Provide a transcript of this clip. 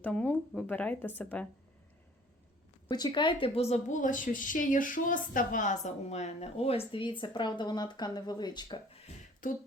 Тому вибирайте себе. Почекайте, бо забула, що ще є шоста ваза у мене. Ось, дивіться, правда, вона така невеличка. Тут